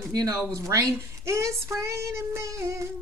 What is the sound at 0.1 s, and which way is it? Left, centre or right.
Speech, right.